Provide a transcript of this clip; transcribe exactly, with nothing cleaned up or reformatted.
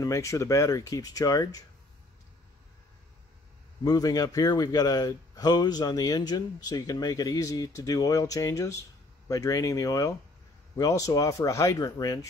To make sure the battery keeps charge. Moving up here, we've got a hose on the engine so you can make it easy to do oil changes by draining the oil. We also offer a hydrant wrench.